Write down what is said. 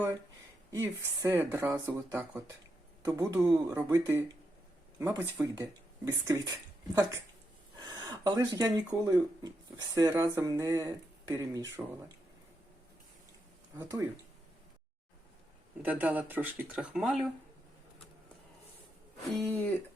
І все одразу отак от. То буду робити, мабуть, вийде бісквіт. Так. Але ж я ніколи все разом не перемішувала. Готую. Додала трошки крахмалю. І